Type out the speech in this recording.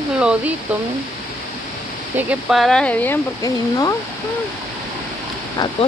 Lodito, miren. Hay que pararse bien porque si no,